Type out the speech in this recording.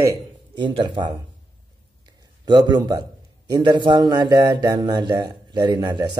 Interval. 24. Interval nada dan nada dari nada.